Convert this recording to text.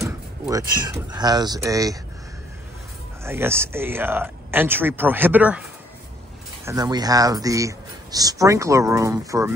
Which has a, I guess, a entry prohibitor. And then we have the sprinkler room for